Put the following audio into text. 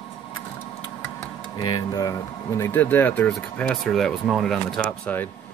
And when they did that, there was a capacitor that was mounted on the top side.